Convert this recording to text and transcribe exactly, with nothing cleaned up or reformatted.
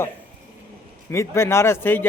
મિતભાઈ નારાજ થઈ ગયા.